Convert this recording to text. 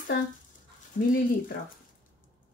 Миллилитров.